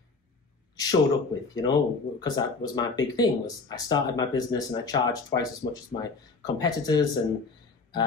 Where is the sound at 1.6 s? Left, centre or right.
Centre.